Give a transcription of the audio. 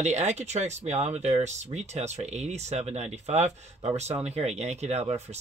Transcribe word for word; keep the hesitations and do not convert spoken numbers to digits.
The Accutrax speedometer retails for eighty-seven ninety-five, but we're selling it here at Yankee Dabbler for